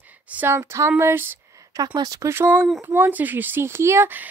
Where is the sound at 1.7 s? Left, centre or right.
Right.